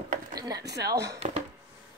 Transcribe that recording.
And that fell.